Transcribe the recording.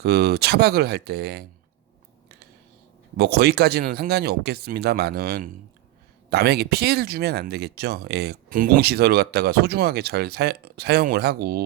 그 차박을 할 때 뭐 거기까지는 상관이 없겠습니다만은 남에게 피해를 주면 안 되겠죠. 예, 공공시설을 갖다가 소중하게 잘 사용을 하고.